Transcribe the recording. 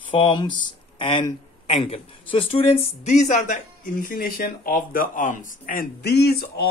forms an angle. So students, these are the inclination of the arms, and these